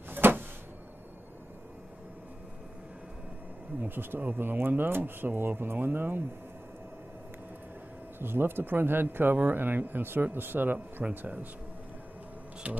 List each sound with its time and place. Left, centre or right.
0.1 s a sound: right
3.8 s speech: right
8.2 s speech: right
11.1 s speech: right
12.6 s speech: right